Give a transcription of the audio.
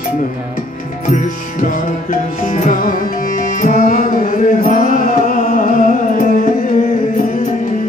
Krishna Krishna, Hare Hare.